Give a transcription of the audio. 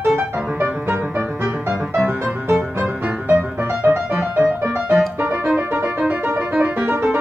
(no speech)